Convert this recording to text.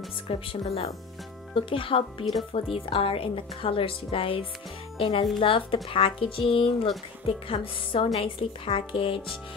Description below. Look at how beautiful these are in the colors, you guys. And I love the packaging. Look, they come so nicely packaged.